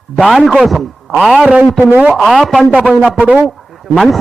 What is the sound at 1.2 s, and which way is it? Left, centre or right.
Speech, centre.